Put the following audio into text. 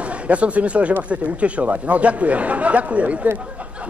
Ja som si myslel, že ma chcete utešovať. No, ďakujem, ďakujem. Víte?